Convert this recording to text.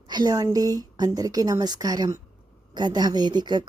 Hello అండి, అందరికీ నమస్కారం. కథావేదికకు.